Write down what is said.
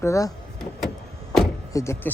আপনারা এই দেখতে।